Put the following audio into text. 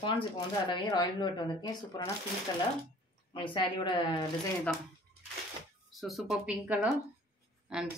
இப்போ வந்து அதில் ராயல் ப்ளூ எடுத்து வந்திருக்கேன். சூப்பரான பிங்க் கலர் உங்களுக்கு சாரியோட டிசைன் தான். So super pink colour and.